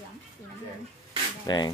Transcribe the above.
แดง